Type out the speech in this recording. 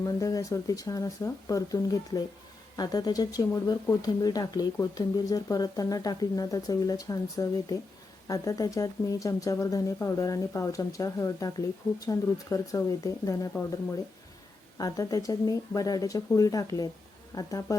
मंद गॅसवरती छान असं परतून घेतलं आहे. आता त्याच्यात चिमूटभर कोथिंबीर टाकली. कोथिंबीर जर परतताना टाकली ना तर चवीला छान चव येते. आता त्याच्यात मी चमचाभर धने पावडर आणि पाव चमचा हळद टाकली. खूप छान रुचकर चव येते धन्या पावडरमुळे. आता त्याच्यात मी बटाट्याच्या फोडी टाकल्यात. आता.